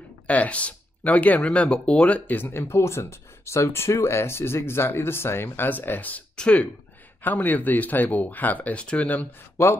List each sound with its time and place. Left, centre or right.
0.3 s speech: centre